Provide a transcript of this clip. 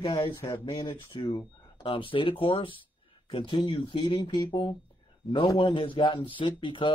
Guys have managed to stay the course, continue feeding people. No one has gotten sick because.